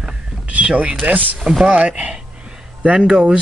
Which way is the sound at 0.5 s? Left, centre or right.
Right.